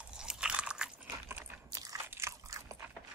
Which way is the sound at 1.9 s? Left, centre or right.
Right.